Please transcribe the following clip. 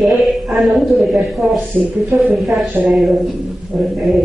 Che hanno avuto dei percorsi, purtroppo in carcere.